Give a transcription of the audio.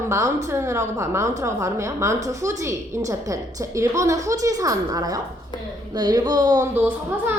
Mountain라고 발음해요. Mount Fuji in Japan. 일본의 후지산 알아요? 네. 네, 일본도 화산.